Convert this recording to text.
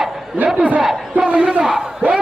Left side.